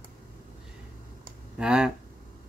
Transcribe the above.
Đó.